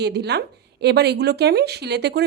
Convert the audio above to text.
দিয়ে দিলাম। এবার এগুলোকে আমি শিলেতে করে